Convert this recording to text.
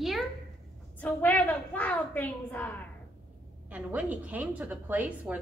Here to where the wild things are. And when he came to the place where